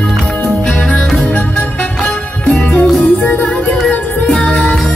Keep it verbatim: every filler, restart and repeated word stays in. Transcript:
저희 이 절도 함께 불러주세요.